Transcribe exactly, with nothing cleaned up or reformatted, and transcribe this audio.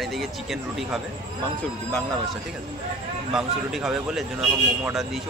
এদিকে চিকেন রুটি খাবে, মাংস রুটি, বাংলা ভাষা, ঠিক আছে, মাংস রুটি খাবে বলে এর জন্য এখন মোমো অর্ডার দিয়েছি।